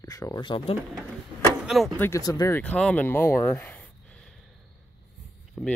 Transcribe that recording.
Show or something. I don't think it's a very common mower.